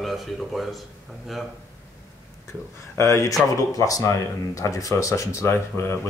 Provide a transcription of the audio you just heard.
A few of the boys, and yeah. Cool. You travelled up last night and had your first session today with